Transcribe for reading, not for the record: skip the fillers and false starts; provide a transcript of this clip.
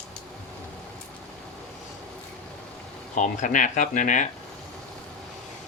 หอมขนาดครับนะนะ